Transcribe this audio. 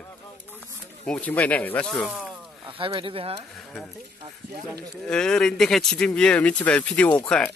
बबेथिं बायनाय बासु? आखाइ बायदि बेहा। ओरैनो देखायथिदों बियो, मिथिबाय भिडिअआवखाय।